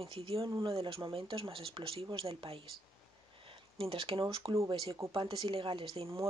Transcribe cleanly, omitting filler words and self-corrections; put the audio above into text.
Coincidió en uno de los momentos más explosivos del país. Mientras que nuevos clubes y ocupantes ilegales de inmuebles.